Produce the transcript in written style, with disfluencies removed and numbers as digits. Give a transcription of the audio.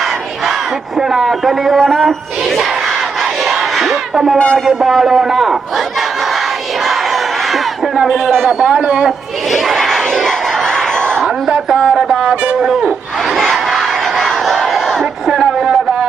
ಶಿಕ್ಷಣ ಕಲಿಯೋಣ, ಉತ್ತಮವಾಗಿ ಬಾಳೋಣ. ಶಿಕ್ಷಣವಿಲ್ಲದ ಬಾಳು ಅಂಧಕಾರದ ಗೋಳು. ಶಿಕ್ಷಣವಿಲ್ಲದ.